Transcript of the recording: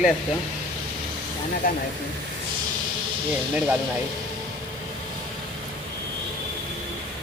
असतं त्यांना काय माहिती, हे हेल्मेट घालून आहे.